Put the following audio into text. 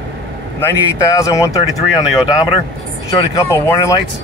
98,133 on the odometer. Showed a couple of warning lights.